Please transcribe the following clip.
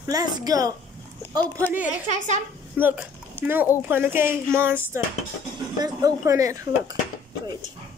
Let's go. Open it. Can I try some? Look. No open, okay? Monster. Let's open it. Look. Wait.